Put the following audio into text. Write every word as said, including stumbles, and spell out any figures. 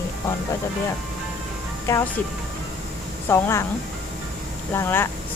ออนก็จะเลือก เก้าสิบ สองหลัง หลังละ